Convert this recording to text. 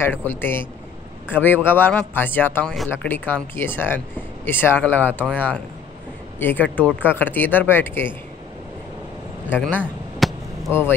Side खुलते हैं। कभी कभार मैं फंस जाता हूँ, ये लकड़ी काम की है शायद, इसे आग लगाता हूँ यार। ये क्या टोटका करती है इधर बैठ के लगना। ओ भाई।